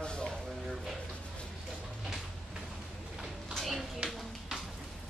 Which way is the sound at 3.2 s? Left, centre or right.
Centre.